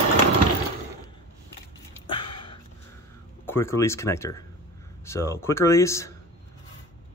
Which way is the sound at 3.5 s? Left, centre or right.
Centre.